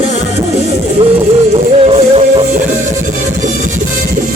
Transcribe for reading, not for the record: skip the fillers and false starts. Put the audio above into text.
ผู้ดี